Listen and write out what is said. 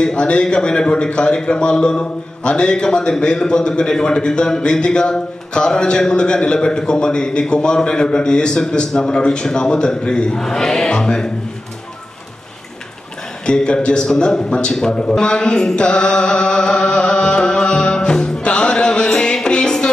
అనేకమైనటువంటి కార్యక్రమాల్లోనూ అనేక మంది మేలు పొందుకునేటువంటి రీతిగా కారణ జన్ములుగా నిలబెట్టుకోమని నీ కుమారుడైనటువంటి యేసుక్రీస్తు నామమున అడుగుచున్నాము తండ్రి, ఆమేన్. కేక్ కట్ చేసుకుందాం, మంచి పాట పాడు. తారవలే క్రీస్తు.